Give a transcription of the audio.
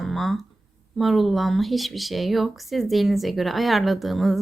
Marullanma hiçbir şey yok. Siz de elinize göre ayarladığınız.